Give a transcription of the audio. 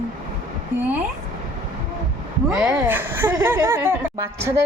হ্যাঁ। হ্যাঁ, বাচ্চাদের।